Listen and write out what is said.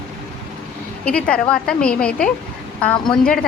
ఇది తర్వాత మేమైతే ముంజడి.